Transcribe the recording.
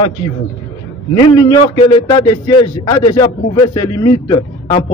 Kivu. Nul n'ignore que l'état de siège a déjà prouvé ses limites en